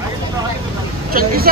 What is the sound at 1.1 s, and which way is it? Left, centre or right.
Speech, right.